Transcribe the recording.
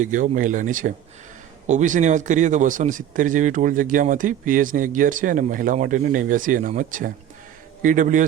જગ્યાઓ મહિલાની છે. ઓબીસીની વાત કરીએ તો 270 જેવી ટોટલ જગ્યામાંથી પીએચની 11 છે અને મહિલા માટેની 89 અનામત છે. ઈડબ્લ્યુએસ.